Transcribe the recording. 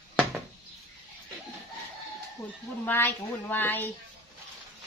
วุ่นวายก็วุ่นวาย